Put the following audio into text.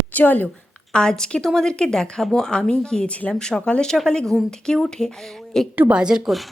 চলো আজকে তোমাদেরকে দেখাবো। আমি গিয়েছিলাম সকালে সকালে ঘুম থেকে উঠে একটু বাজার করতে।